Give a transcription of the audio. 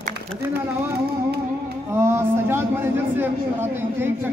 د دې نه علاوه سجاد منیجر صاحب راته انتهایی.